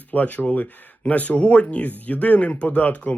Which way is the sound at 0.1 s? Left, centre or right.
Left.